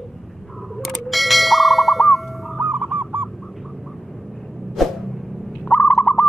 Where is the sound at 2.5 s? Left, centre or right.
Right.